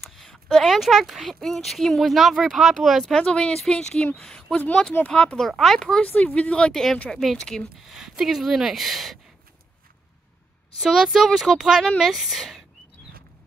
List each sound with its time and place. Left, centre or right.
0.0 s a sound: centre
0.7 s speech: centre
3.1 s speech: centre
5.5 s speech: centre
6.0 s speech: left
7.8 s speech: centre
10.8 s a woman's voice: centre